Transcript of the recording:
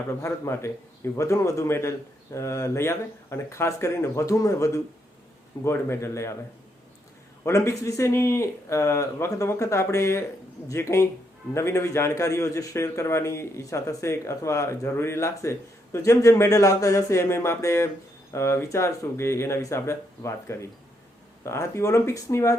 આપણા ભારત માટે એ વધુને વધુ મેડલ લઈ આવે અને ખાસ કરીને વધુને વધુ ગોલ્ડ મેડલ લઈ આવે. ઓલિમ્પિક્સ વિશેની વખત વખત આપણે જે કંઈ નવી નવી જાણકારીઓ જે શેર કરવાની ઈચ્છા થશે અથવા જરૂરી લાગશે, તો જેમ જેમ મેડલ આવતા જશે એમ એમ આપણે વિચારશું કે એના વિશે આપણે વાત કરીએ. તો આ હતી ઓલિમ્પિક્સની વાત.